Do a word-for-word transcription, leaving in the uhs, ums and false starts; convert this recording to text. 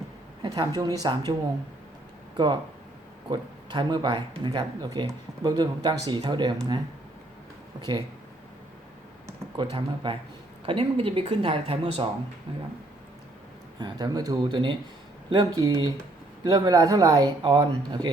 ให้ทำช่วงนี้ สาม ชั่วโมง ก็กด timer ไปนะครับ โอเค เบื้องต้นผมตั้ง สี่ เท่าเดิมนะ โอเค กด timer ไป คราวนี้มันก็จะไปขึ้น timer สองนะครับ อ่า timer สอง ตัวนี้ เริ่มกี่ เริ่มเวลาเท่าไหร่ on โอเค